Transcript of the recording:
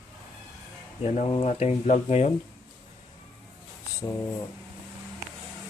Yan ang ating vlog ngayon. So,